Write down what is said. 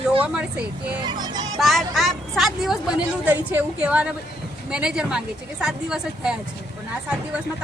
જોવા મળશે કે બહાર આ 7 દિવસ બનેલું દહીં છે એવું કહેવાના મેનેજર માંગે છે કે 7 દિવસ જ થયા છે, પણ આ 7 દિવસમાં.